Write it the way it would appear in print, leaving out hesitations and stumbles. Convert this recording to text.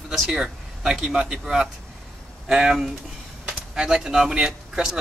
For this here. Thank you, Matthew Bratt. I'd like to nominate Christopher.